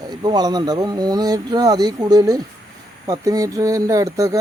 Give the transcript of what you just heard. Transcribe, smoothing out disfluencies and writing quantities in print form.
ഇപ്പോൾ വളർന്നുണ്ട്. അപ്പോൾ 3 മീറ്റർ അതിൽ കൂടുതൽ 10 മീറ്ററിന്റെ അടുത്തൊക്കെ.